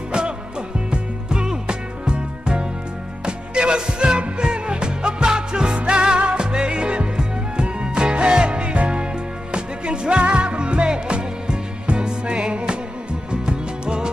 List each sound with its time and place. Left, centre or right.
0.1 s music: right